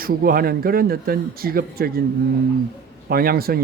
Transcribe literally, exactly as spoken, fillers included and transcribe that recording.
추구하는 그런 어떤 직업적인 음, 방향성이.